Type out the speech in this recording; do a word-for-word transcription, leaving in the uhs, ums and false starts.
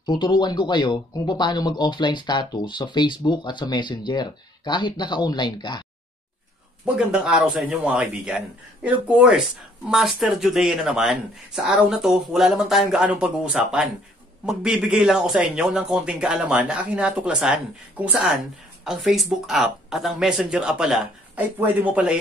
Tuturuan ko kayo kung paano mag-offline status sa Facebook at sa Messenger kahit naka-online ka. Magandang araw sa inyo, mga kaibigan. And of course, Master Judea na naman. Sa araw na to, wala naman tayong gaanong pag-uusapan. Magbibigay lang ako sa inyo ng konting kaalaman na aking natuklasan kung saan ang Facebook app at ang Messenger app pala ay pwede mo pala.